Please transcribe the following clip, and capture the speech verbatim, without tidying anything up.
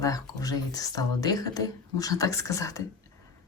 Легко вже їй стало дихати, можна так сказати.